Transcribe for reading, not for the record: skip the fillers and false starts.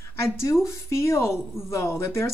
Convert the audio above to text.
I do feel, though, that there's